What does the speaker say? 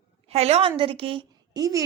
hello అందరికీ, ఈ